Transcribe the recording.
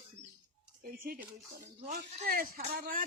এই সেইটা বই করেন রক্তে সারা রাত।